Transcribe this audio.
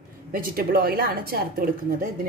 Vegetable ഓയിലാണ് ചേർത്ത് കൊടുക്കുന്നത്. ഇതിന്.